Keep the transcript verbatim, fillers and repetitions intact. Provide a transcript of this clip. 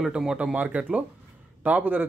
Tomato మార్కెట్లో top ధర.